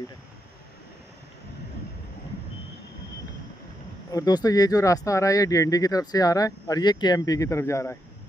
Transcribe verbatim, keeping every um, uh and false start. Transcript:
और दोस्तों ये जो रास्ता आ रहा है ये D N D की तरफ से आ रहा है और ये के एम पी की तरफ जा रहा है।